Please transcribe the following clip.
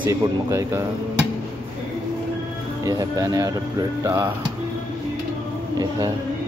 Sea food मकाई का, यह है पैने अरबेटा, यह है।